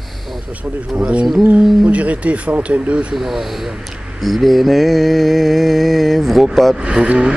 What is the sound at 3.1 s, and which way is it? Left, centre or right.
Speech, centre.